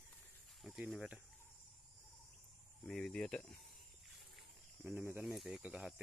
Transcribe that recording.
මේ තියෙන වැට මේ විදියට මෙන්න මෙතන මේ තේක ගහත්.